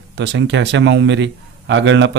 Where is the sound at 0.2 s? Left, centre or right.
Right.